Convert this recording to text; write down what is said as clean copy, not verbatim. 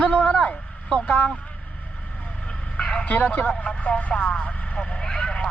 ขึ้นนู้นก็ได้ตรงกลาง ทีละทีละ รับแจ้งจากสถานี